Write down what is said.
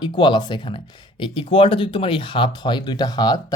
Equal আছে এখানে, এই ইকুয়ালটা যদি তোমার এই হাত হয়, দুইটা হাত।